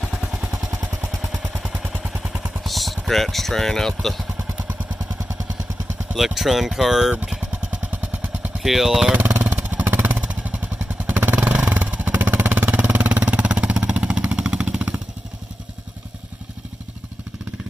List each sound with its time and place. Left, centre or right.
2.6 s speech: centre
6.1 s speech: centre
7.3 s vehicle: right
8.6 s speech: centre
9.1 s a sound: right
9.5 s vehicle: right